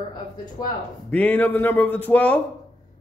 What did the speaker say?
Of the 12. Being of the number of the 12.